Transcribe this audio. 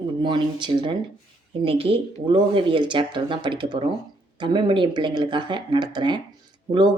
Good morning children. இன்றைக்கி உலோகவியல் chapter தான் படிக்க போகிறோம். தமிழ் மீடியம் பிள்ளைங்களுக்காக நடத்துகிறேன். உலோக.